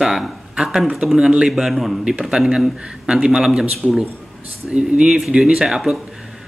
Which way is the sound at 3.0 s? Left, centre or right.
Centre.